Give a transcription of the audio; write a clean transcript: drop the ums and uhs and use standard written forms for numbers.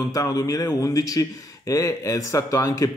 Lontano 2011 e è stato anche